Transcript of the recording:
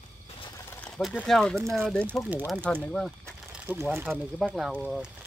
Vâng, tiếp theo vẫn đến thuốc ngủ an thần này các bác. Thuốc ngủ an thần này các bác nào.